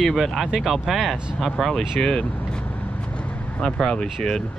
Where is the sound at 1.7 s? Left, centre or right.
Centre.